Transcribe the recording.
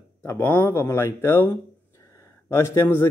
Tá bom? Vamos lá então. Nós temos